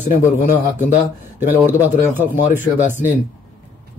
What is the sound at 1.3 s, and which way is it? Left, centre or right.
Speech, centre.